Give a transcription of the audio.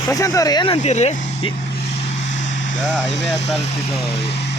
ಪ್ರಶಾಂತ್ ಅವ್ರು ಏನಂತೀರಿ? ಹೈವೇ ಅಥಾರಿಟಿದು.